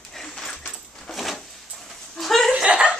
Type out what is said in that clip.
What?